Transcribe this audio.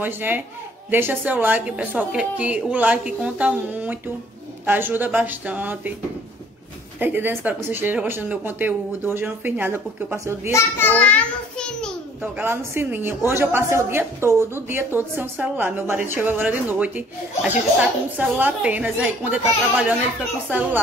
Né? Deixa seu like, pessoal, que o like conta muito, ajuda bastante. Tá entendendo? Espero que vocês estejam gostando do meu conteúdo. Hoje eu não fiz nada porque eu passei o dia todo. Toca lá no sininho. Toca lá no sininho. Hoje eu passei o dia todo sem o celular. Meu marido chegou agora de noite. A gente tá com o celular apenas. Aí quando ele tá trabalhando, ele fica com o celular.